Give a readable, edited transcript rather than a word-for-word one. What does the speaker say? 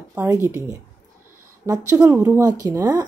பழகிட்டீங்க. நச்சுகள் உருவாக்கின.